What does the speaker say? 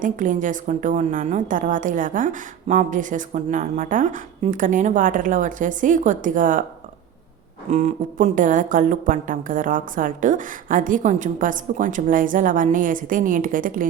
Clean చేసుకుంటూ ఉన్నాను. తర్వాత ఇలాగా మాప్ చేసేసుకుంటున్నాను అనమాట. ఇంకా నేను వాటర్లో వచ్చేసి కొద్దిగా ఉప్పు ఉంటుంది కదా, కల్లుప్పు అంటాం కదా, రాక్ సాల్ట్, అది కొంచెం పసుపు, కొంచెం లైజాల్ అవన్నీ వేసి అయితే నీట్గా అయితే క్లీన్.